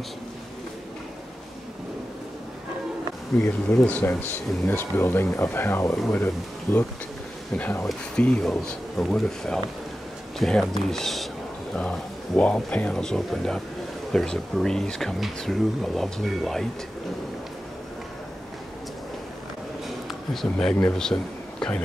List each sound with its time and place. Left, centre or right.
3.3 s speech: left
8.2 s speech: centre
21.0 s speech: centre